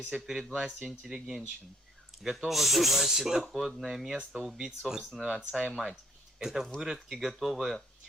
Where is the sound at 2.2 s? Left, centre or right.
Centre.